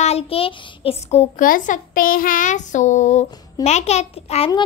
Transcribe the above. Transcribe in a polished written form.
डाल के इसको कर सकते हैं। सो मैं कहती I am.